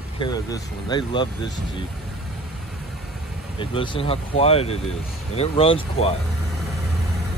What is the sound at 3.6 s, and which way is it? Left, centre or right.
Speech, centre.